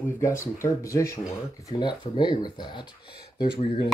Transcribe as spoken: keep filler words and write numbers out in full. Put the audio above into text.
We've got some third position work. If you're not familiar with that, there's where you're gonna